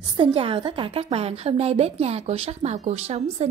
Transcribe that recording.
Xin chào tất cả các bạn, hôm nay bếp nhà của Sắc Màu Cuộc Sống xin.